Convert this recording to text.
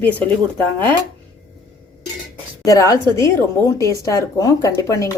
சொல்லி கொடுத்தாங்க. இந்த இறால் சொதி ரொம்பவும் டேஸ்ட்டாக இருக்கும். கண்டிப்பாக நீங்கள்.